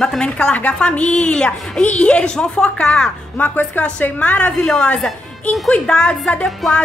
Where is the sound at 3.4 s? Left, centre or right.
Left.